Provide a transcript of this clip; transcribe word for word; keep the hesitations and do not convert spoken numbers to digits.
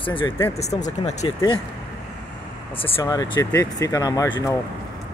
Novecentos e oitenta, estamos aqui na Tietê, concessionária Tietê, que fica na marginal.